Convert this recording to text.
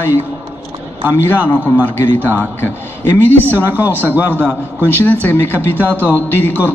A Milano con Margherita Hack e mi disse una cosa, guarda, coincidenza che mi è capitato di ricordare.